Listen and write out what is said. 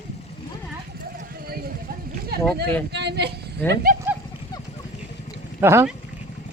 Okay. હે, હા.